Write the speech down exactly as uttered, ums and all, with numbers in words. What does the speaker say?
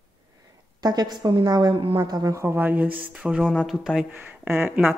Tak jak wspominałem, mata węchowa jest stworzona tutaj na